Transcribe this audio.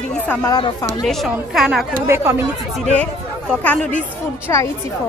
Di Issa Malador Foundation kam na Kroo Bay kɔmyuniti tide fɔ kam du dis fud chariti fɔ